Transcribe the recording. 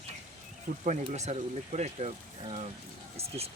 Food point এগুলো sir উল্লেখ করে একটা স্কেচ।